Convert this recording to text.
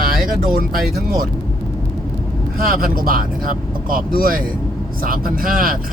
ายก็โดนไปทั้งหมด 5,000 กว่าบาทนะครับ ประกอบด้วย 3,500